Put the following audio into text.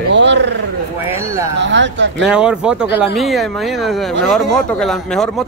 Mejor foto que la mía, imagínense. Mejor moto que la mejor moto.